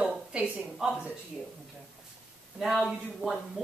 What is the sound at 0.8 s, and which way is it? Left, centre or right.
Speech, centre.